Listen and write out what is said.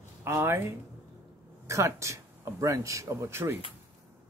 I cut a branch of a tree.